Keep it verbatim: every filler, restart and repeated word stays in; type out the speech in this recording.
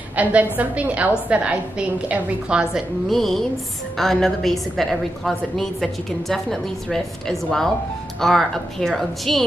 And then something else that I think every closet needs, another basic that every closet needs that you can definitely thrift as well, are a pair of jeans.